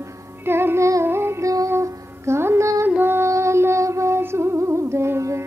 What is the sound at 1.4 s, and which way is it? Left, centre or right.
Music, right.